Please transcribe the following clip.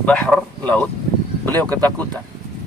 Bahr, laut, beliau ketakutan.